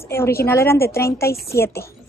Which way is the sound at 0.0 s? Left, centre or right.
Centre.